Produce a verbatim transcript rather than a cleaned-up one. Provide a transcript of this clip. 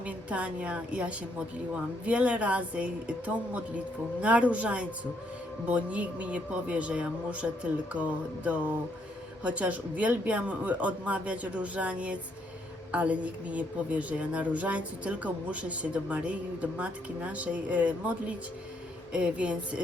Pamiętania ja się modliłam wiele razy tą modlitwą na różańcu, bo nikt mi nie powie, że ja muszę tylko do, chociaż uwielbiam odmawiać różaniec, ale nikt mi nie powie, że ja na różańcu tylko muszę się do Maryi, do Matki naszej e, modlić, e, więc.